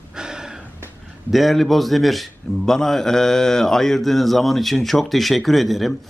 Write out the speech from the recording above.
Değerli Bozdemir, bana ayırdığınız zaman için çok teşekkür ederim.